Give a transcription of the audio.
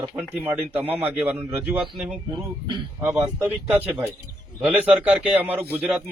સરપંચથી માંડીને તમામ આગેવાનોની રજૂઆતને હું પૂરું, આ વાસ્તવિકતા છે ભાઈ. ભલે સરકાર કે અમારું ગુજરાતમાં.